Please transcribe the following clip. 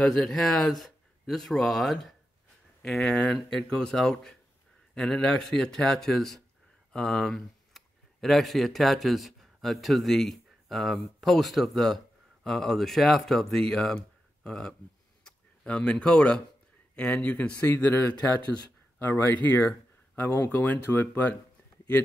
Because it has this rod and it goes out and it actually attaches to the post of the shaft of the MinnKota, and you can see that it attaches right here. I won't go into it, but it